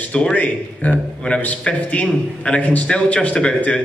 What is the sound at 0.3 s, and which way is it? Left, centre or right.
Speech, left.